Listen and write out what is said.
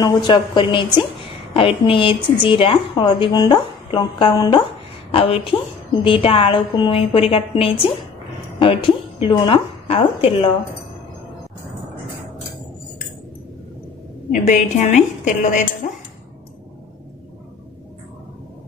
Chop କରି ନେଇଛି। ଆଉ ଏଠି ନେଇଯାଇଛି ଜିରା, ହଳଦୀ ଗୁଣ୍ଡ, ଲଙ୍କା ଗୁଣ୍ଡ, ଆଉ ଏଠି 2ଟା ଆଳୁକୁ ମୁଁ ଏହିପରି କାଟି ନେଇଛି। ଆଉ ଏଠି ଲୁଣ ଆଉ ତେଲ। ଏବେ ଏଇଠି ଆମେ ତେଲ ଦେଇଦେବା।